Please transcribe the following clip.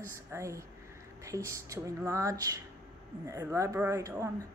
As a piece to enlarge and elaborate on.